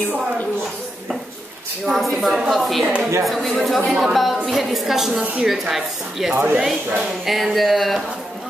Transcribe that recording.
You asked about coffee. Yeah. So we were talking about, we had discussion on stereotypes yesterday, Oh, yes, yeah. And.